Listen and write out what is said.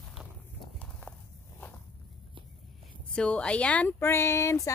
So, ayan friends.